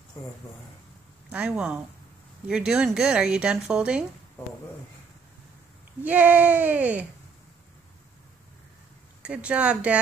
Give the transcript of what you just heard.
Oh, go ahead. I won't. You're doing good. Are you done folding? All done. Yay! Good job, Dad.